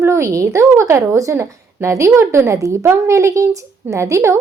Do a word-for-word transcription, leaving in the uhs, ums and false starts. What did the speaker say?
ఏదో ఒక రోజున నది ఒడ్డున దీపం వెలిగించి నదిలో.